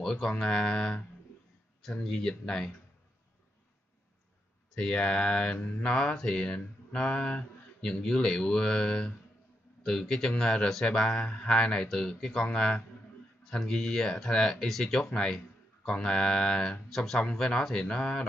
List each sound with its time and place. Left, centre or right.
0.0 s speech: centre
4.7 s speech: centre
17.2 s speech: centre